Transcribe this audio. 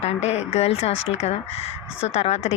అంటే girls hostel కదా. So తర్వాత.